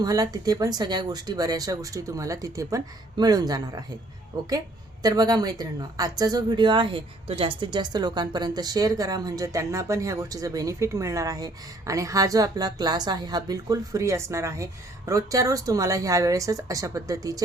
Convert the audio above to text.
तुम्हाला तिथे पण सगळ्या गोष्टी, बऱ्याचशा गोष्टी तुम्हाला तिथे पण मिळून जाणार आहेत. ओके, तर बघा मैत्रिणींनो, आजचा जो व्हिडिओ आहे तो जास्तीत जास्त लोकांपर्यंत शेअर करा, म्हणजे त्यांना पण ह्या गोष्टीचं बेनिफिट मिळणार आहे. आणि हा जो आपला क्लास आहे हा बिलकुल फ्री असणार आहे. रोजच्या रोज तुम्हाला ह्या वेळेसच अशा पद्धतीचे.